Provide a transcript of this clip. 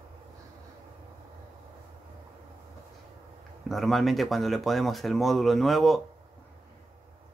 Normalmente cuando le ponemos el módulo nuevo,